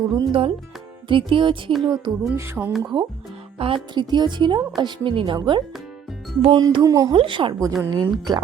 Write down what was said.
তরুণ দল, দ্বিতীয় ছিল তরুণ সংঘ, আর তৃতীয় ছিল অশ্বিনীনগর বন্ধুমহল সার্বজনীন ক্লাব।